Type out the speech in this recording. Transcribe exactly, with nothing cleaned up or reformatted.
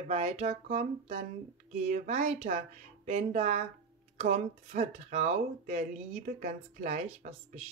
Weiterkommt, dann gehe weiter. Wenn da kommt, vertrau der Liebe, ganz gleich, was